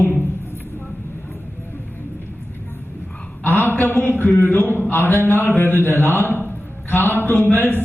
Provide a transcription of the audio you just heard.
ஆக்கமும் கேடும் அதனால் வருதலால் காட்டும்பல்.